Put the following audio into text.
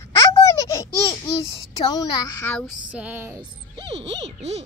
I'm going to eat these donut houses.